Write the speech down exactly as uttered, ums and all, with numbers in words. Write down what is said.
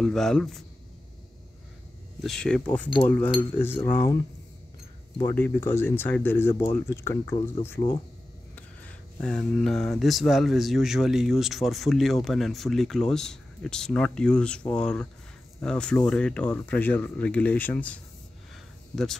Valve. The shape of ball valve is round body because inside there is a ball which controls the flow. And uh, this valve is usually used for fully open and fully closed. It's not used for uh, flow rate or pressure regulations. That's